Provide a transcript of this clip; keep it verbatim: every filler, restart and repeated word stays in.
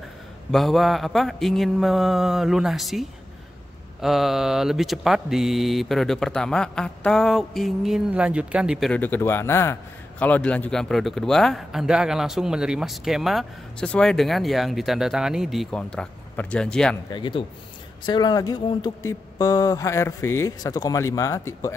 Bahwa apa ingin melunasi uh, lebih cepat di periode pertama atau ingin lanjutkan di periode kedua. Nah, kalau dilanjutkan periode kedua, Anda akan langsung menerima skema sesuai dengan yang ditandatangani di kontrak perjanjian kayak gitu. Saya ulang lagi, untuk tipe H R V satu koma lima tipe